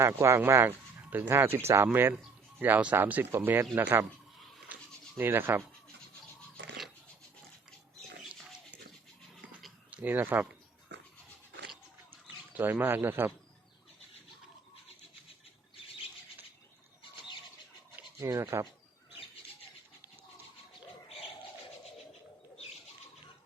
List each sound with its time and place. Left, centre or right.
0.0 s speech: right
4.7 s bleat: right
5.1 s speech: right
9.9 s speech: right
12.1 s speech: right
18.2 s speech: right